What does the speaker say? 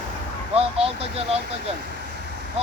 Tamam al da gel, al da gel.